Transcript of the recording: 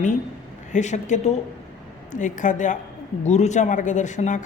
आणि हे शक्यतो एखाद्या गुरुच्या मार्गदर्शना.